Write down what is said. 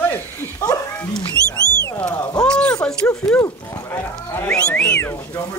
Lindo, cara. Oh, faz fio-fio.